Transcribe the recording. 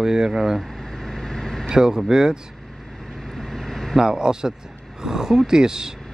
Weer veel gebeurd. Nou, als het goed is,